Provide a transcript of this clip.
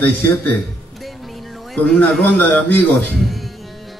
7, con una ronda de amigos.